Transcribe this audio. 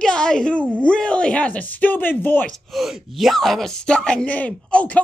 Guy who really has a stupid voice. You have a stupid name. Oh, come.